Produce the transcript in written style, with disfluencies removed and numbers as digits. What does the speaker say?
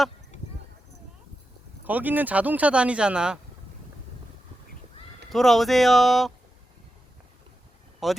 거기는 자동차 다니잖아. 돌아오세요. 어디?